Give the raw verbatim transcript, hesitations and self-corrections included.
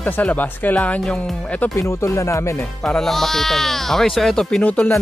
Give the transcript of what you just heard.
Sa labas, kailangan yung, eto pinutol na namin eh, para lang makita nyo. Okay, so eto pinutol na.